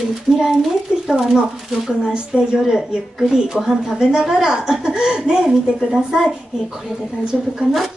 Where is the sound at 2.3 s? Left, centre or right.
Centre.